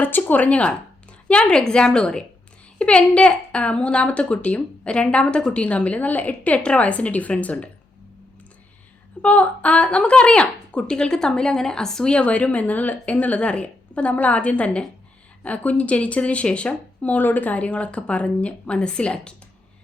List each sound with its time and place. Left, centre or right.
0.2 s a woman's voice: left
9.2 s a woman's voice: left